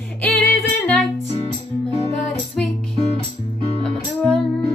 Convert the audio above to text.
It is a night, my body's weak. I'm on the run.